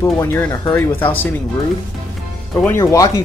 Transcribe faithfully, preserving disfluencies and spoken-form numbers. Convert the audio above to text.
When you're in a hurry without seeming rude, or when you're walking.